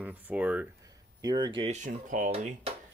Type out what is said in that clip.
For irrigation poly.